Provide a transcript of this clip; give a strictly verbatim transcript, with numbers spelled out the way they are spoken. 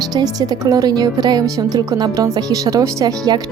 Szczęście te kolory nie opierają się tylko na brązach i szarościach, jak